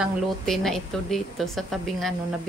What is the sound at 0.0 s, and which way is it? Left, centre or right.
Speech, centre.